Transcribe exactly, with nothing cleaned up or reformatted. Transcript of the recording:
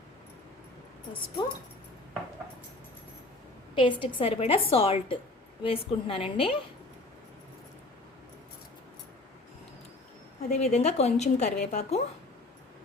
పసుపు, టేస్ట్కి సరిపడా సాల్ట్ వేసుకుంటున్నానండి. అదేవిధంగా కొంచెం కరివేపాకు.